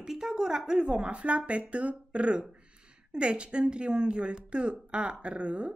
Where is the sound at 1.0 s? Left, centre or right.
Right.